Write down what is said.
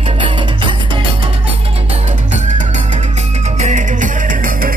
(no speech)